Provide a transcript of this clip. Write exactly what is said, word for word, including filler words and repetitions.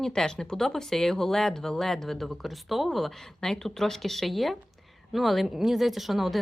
Мені теж не подобався, я його ледве-ледве довикористовувала. Навіть тут трошки ще є. Ну, але мені здається, що на один.